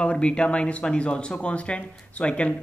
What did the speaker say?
Power beta minus 1 is also constant. So I can